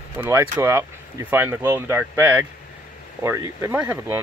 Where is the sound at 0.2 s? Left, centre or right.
Centre.